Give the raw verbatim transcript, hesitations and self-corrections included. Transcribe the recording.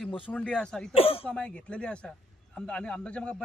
मसुंडी आसा, इतर खूब कामां घेतलेली आसा. आनी आमदाराचे म्हाका.